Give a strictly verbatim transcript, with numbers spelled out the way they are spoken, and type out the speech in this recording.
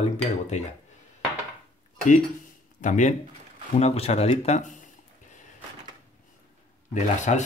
limpia de botella. Y también una cucharadita de la salsa.